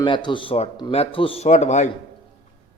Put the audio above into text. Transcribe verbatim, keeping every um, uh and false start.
Matthew short, Matthew short भाई।